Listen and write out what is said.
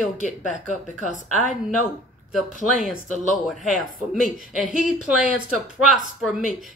Get back up because I know the plans the Lord have for me, and he plans to prosper me.